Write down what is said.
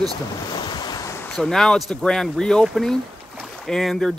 System. So now it's the grand reopening, and they're